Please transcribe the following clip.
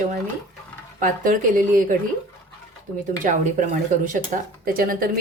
त्यामुळे मी पातळ केलेली आहे कढी, तुम्ही तुमच्या आवडीप्रमाणे करू शकता. त्याच्यानंतर मी